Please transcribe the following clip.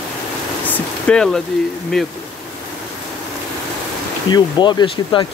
Se pela de medo. E o Bob acho que tá aqui.